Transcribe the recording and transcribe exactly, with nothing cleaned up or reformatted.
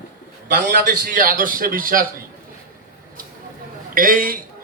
বাংলাদেশি আদর্শে বিশ্বাসী। এই।